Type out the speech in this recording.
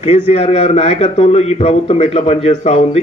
కేసీఆర్ గారి నాయకత్వంలో ఈ ప్రభుత్వం ఎట్లా పనిచేస్తూ ఉంది.